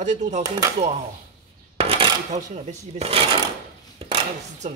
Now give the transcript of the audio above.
啊，这拄头先煞吼，伊头先也欲死欲死，那就是正。